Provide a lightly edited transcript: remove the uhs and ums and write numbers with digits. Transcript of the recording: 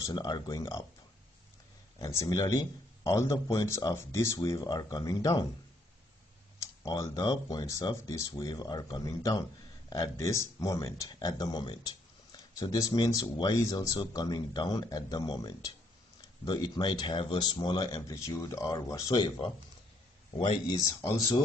Are going up. And similarly, all the points of this wave are coming down. All the points of this wave are coming down at this moment, at the moment. So this means y is also coming down at the moment. Though it might have a smaller amplitude or whatsoever, y is also